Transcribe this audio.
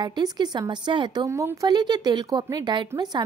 की समस्या है तो मूंगफली के तेल को अपनी डाइट में शामिल।